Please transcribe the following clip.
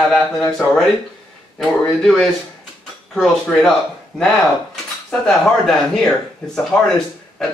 Have Athlean-X already. And what we're going to do is curl straight up. Now, it's not that hard down here. It's the hardest at